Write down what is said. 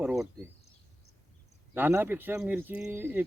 परवडते. धानापेक्षा मिरची.